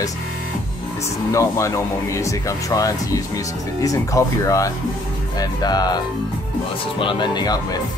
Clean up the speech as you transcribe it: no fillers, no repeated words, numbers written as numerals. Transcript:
This is not my normal music. I'm trying to use music that isn't copyright, and well, this is what I'm ending up with.